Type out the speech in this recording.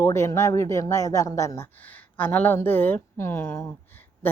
Road என்ன, வீடு என்ன, எதாக இருந்தால் என்ன. அதனால் வந்து.